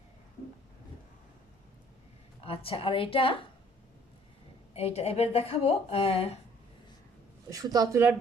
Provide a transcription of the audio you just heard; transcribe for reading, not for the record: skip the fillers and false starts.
আচ্ছা, আর এটা এবার দেখাবো সুতা তোলার।